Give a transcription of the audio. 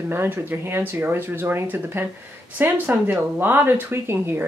Manage with your hands, so you're always resorting to the pen. Samsung did a lot of tweaking here.